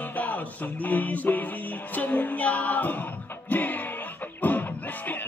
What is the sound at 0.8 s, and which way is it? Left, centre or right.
Music, left.